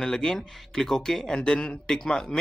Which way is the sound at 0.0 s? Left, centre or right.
Centre.